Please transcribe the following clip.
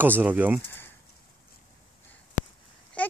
kozy robią?